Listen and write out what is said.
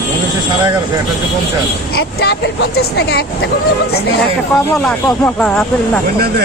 1150, একটা হচ্ছে 50। একটা আপেল 50 টাকা, একটা কমলা 50 টাকা। একটা কমলা, কমলা, আপেল না।